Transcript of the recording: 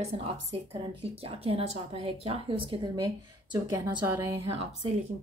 Person आपसे currently क्या कहना चाहता है, क्या है उसके दिल में जो कहना चाह रहे हैं आपसे, लेकिन।